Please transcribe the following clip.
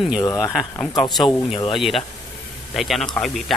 Nhựa ha, ống cao su nhựa gì đó để cho nó khỏi bị tràn.